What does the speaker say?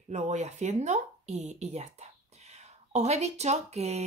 Lo voy haciendo y ya está. Os he dicho que